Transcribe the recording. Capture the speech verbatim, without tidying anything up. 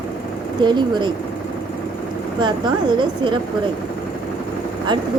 தெளிவுரை பார்த்தோம். இதில் சிறப்புரை. அடுத்தது.